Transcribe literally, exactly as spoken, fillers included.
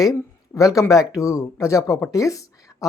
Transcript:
Welcome back to Raza Properties.